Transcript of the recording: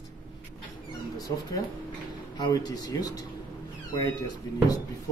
On the software, how it is used, where it has been used before.